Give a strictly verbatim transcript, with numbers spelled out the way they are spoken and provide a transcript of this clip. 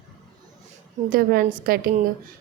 అంతే friends cutting.